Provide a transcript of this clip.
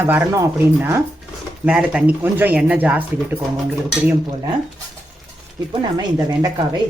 வரணும் அப்படின்னா மேலே தண்ணி கொஞ்சம் எண்ணெய் ஜாஸ்தி விட்டுக்கோங்க, உங்களுக்கு பிரியம் போல். இப்போ நம்ம இந்த வெண்டைக்காவை